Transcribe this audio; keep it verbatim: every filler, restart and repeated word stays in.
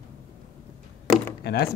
And that's